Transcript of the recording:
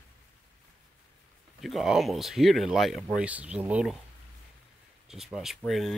You can almost hear the light abrasives a little just by spreading